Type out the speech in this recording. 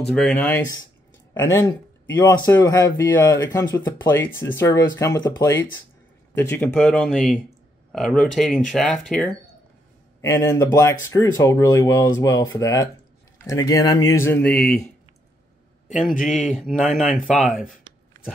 It's very nice. And then you also have the, it comes with the plates. The servos come with the plates that you can put on the rotating shaft here. And then the black screws hold really well as well for that. And again, I'm using the MG995. It's a